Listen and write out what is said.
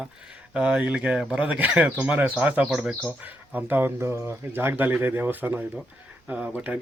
ಇಲ್ಲಿಗೆ ಬರೋದಕ್ಕೆ ತುಂಬಾ ಸಾಹಸ ಪಡಬೇಕು ಅಂತ ಒಂದು ಜಾಗದಲ್ಲಿದೆ ದೇವಸ್ಥಾನ ಇದು. ಬಟ್.